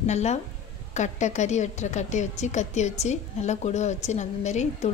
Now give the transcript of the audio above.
நல்லா கட்டை கறி வெட்டுற கட்டையை வச்சு கத்தியை வச்சு நல்லா கொடுவா வச்சு அந்த மாதிரி தூள்.